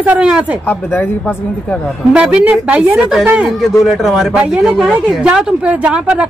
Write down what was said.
करो यहाँ से। आप विधायक जी के पास गई थी, क्या कहा था? मैं भी ने भैया ने तो कहा, इनके दो लेटर हमारे पास भैया ने कहा कि जाओ तुम जहाँ पर।